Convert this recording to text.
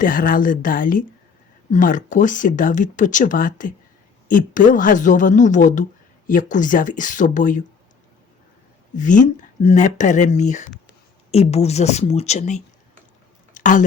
Грали далі, Марко сідав відпочивати і пив газовану воду, яку взяв із собою. Він не переміг і був засмучений. Але